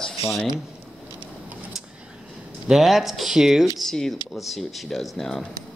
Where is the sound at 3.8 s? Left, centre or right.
Centre.